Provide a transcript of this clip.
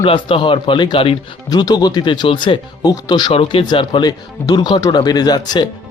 রাস্তা হওয়ার ফলে গাড়ির দ্রুত গতিতে চলছে উক্ত সড়কে, যার ফলে দুর্ঘটনা বেড়ে যাচ্ছে।